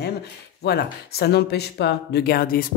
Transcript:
Voilà, ça n'empêche pas de garder espoir.